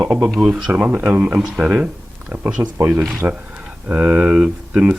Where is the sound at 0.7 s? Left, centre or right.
Right.